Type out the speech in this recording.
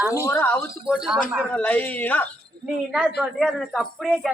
பூரா அவுத்து போட்டு படுத்துக்கிறேன் லைனா. நீ என்ன சொல்றியோ அது எனக்கு அப்படியே.